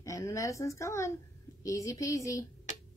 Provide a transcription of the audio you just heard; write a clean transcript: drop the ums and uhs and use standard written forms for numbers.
And the medicine's gone. Easy peasy.